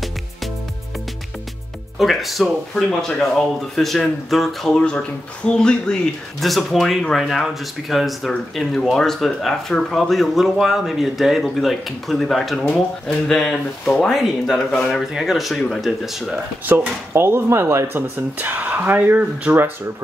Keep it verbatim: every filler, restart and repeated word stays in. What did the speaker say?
Okay, so pretty much I got all of the fish in. Their colors are completely disappointing right now just because they're in new waters, but after probably a little while, maybe a day, they'll be like completely back to normal. And then the lighting that I've got and everything, I gotta show you what I did yesterday. So all of my lights on this entire dresser